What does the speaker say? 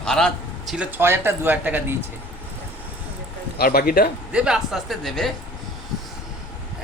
ভাড়া ছিল 6,000 টাকা, 2,000 টাকা দিয়েছে। আর বাকিটা? দেবে, আস্তে আস্তে দেবে।